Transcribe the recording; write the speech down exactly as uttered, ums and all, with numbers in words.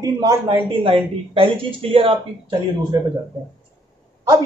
March nineteen ninety, पहली चीज clear आपकी। चलिए दूसरे पे चलते हैं। अब।